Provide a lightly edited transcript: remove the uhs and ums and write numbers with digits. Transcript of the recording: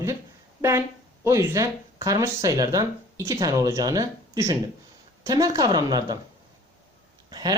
Ben o yüzden karmaşık sayılardan iki tane olacağını düşündüm. Temel kavramlardan.